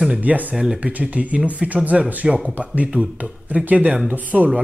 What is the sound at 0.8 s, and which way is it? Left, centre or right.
Speech, right.